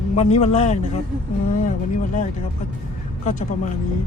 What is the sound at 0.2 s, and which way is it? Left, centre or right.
Speech, centre.